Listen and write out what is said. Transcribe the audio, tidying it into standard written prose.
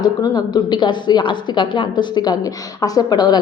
ಯಾವುದಕ್ಕೂ ನಾವು ದುಡ್ಡಿಗಾಗಲಿ, ಆಸ್ತಿಗಾಗಲಿ, ಅಂತಸ್ತಿಗಾಗಲಿ ಆಸೆ ಪಡೋರಲ್ಲ.